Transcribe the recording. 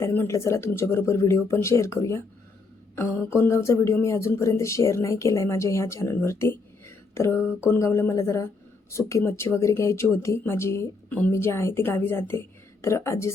आणि म्हटलं चला तुमच्याबरोबर व्हिडिओ पण शेअर करूया. कोनगावचा व्हिडिओ मी अजूनपर्यंत शेअर नाही केला आहे माझ्या ह्या चॅनलवरती. तर कोनगावला मला जरा सुकी मच्छी वगैरे घ्यायची होती. माझी मम्मी जी आहे ती गावी जाते, तर आजी.